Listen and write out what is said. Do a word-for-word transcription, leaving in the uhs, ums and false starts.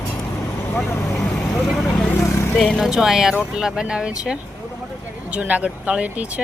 બહેનો જો અહીંયા રોટલા બનાવે છે. જુનાગઢ તળેટી છે.